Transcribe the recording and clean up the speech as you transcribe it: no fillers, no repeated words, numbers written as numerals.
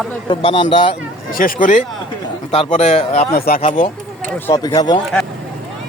বানানটা শেষ করি, তারপরে আপনার চা খাবো, কফি খাবো।